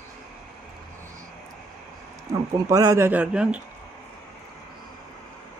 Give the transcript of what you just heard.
Am cumpărat detergent.